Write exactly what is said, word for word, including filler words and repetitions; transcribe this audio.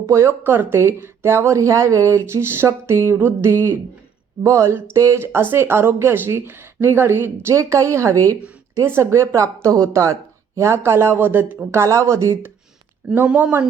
उपयोग करते त्यावर ह्या वेळेची शक्ती, वृद्धी, बल, तेज असे आरोग्याशी निगडीत जे काही हवे ते सगळे प्राप्त होतात. ह्या कालावध कालावधीत नमो.